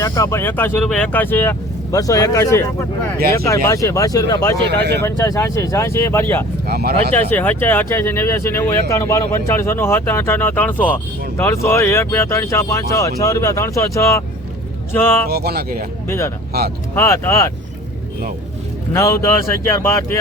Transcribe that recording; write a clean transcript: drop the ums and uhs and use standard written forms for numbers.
81 રૂપિયા, 81, 281, 81, 82, 82 રૂપિયા, 82, 83, 85, 86, 86 બારિયા, 85, 87, 88, 89, 90, 91, 92, 95, 96, 7, 8, 9, 300, 300, 1, 2, 3, 4, 5, 6, 6 રૂપિયા, 306, 6. કોના કર્યા? બીજાના. 7. 7, 8. 9. 9, 10, 11, 12, 13.